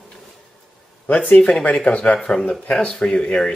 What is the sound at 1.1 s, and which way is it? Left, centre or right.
Speech, left.